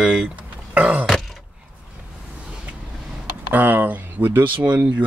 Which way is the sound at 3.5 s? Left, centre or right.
Right.